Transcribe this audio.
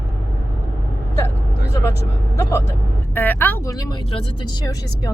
Tak, zobaczymy. No potem. A ogólnie, moi drodzy, to dzisiaj już jest piątek.